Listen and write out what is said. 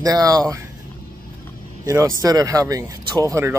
Now, you know, instead of having $1,200